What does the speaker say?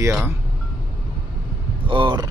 और।